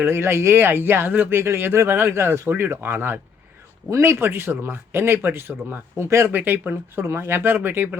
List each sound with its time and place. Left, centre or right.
0.0 s speech: right
3.8 s speech: right
6.3 s speech: right